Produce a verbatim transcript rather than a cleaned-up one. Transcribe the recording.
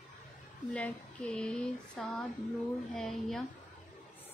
Black के साथ blue है या।